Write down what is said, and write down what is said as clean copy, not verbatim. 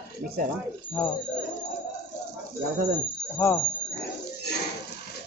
Mixer? হ্যাঁ। জাল খাবেন? হ্যাঁ।